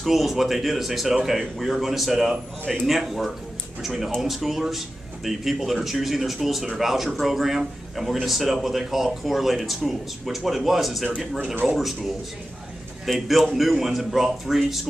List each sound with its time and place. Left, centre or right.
0.0 s speech: centre
2.6 s speech: left
2.9 s speech: centre
11.1 s speech: right
11.6 s speech: centre
13.1 s speech: centre